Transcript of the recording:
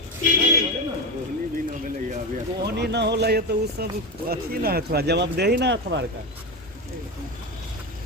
बोहनी भी न भेलै अभी। बोहनी न होलै तो उ सब अथी ना है, थोड़ा जवाबदेही ना अखबार का।